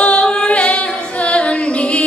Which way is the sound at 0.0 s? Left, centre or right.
Left.